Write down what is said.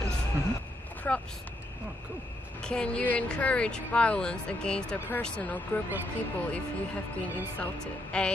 Props. Oh, cool. Can you encourage violence against a person or group of people if you have been insulted? A.